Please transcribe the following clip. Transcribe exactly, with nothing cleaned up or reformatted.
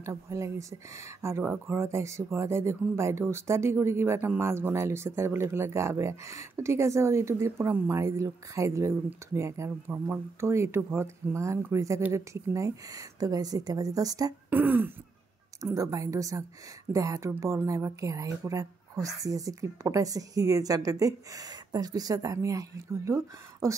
এটা ভয় লাগিছে। আৰু ঘৰত আহিছোঁ, ঘৰত আহি দেখোন বাইদেউ উস্তাদি কৰি কিবা এটা মাছ বনাই লৈছে, তাৰ বোলে এইফালে গা বেয়া। তো ঠিক আছে বাৰু, এইটো দি পূৰা মাৰি দিলোঁ, খাই দিলোঁ একদম ধুনীয়াকৈ। আৰু ভ্ৰমণটো এইটো ঘৰত কিমান ঘূৰি থাকে এইটো ঠিক নাই। তো গাইছে, এতিয়া বাজি দহটা। তো বাইদেউ চাওক, দেহাটোৰ বল নাই বা কেৰাহী পূৰা খচি আছে, কি পটাইছে সিয়ে জানে দেই। তাৰপিছত আমি আহি গ'লোঁ।